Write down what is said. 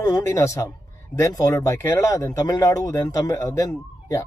In Assam, then followed by Kerala, then Tamil Nadu, then.